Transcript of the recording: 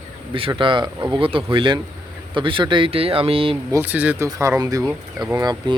বিষয়টা অবগত হইলেন। তো বিষয়টা এইটাই, আমি বলছি যেহেতু ফার্ম দিব এবং আপনি।